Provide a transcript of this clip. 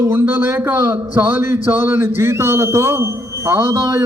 ఉండలేక చాలీ చాలని జీతాలతో ఆదాయం.